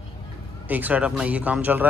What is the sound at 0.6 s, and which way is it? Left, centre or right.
Speech, centre.